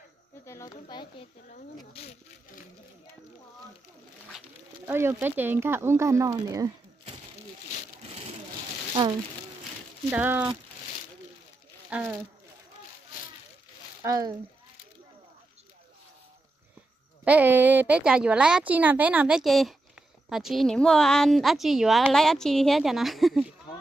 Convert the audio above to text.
Ơ, yog peb ces nkag ub nkag no niam. Ntawd. Peb cas yuav laib dab tsi no peb no peb ces tsis nim muaj dab tsi yuav laib dab tsi thiab cas no.